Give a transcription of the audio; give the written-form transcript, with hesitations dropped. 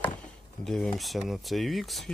Дивимося на цей VIX.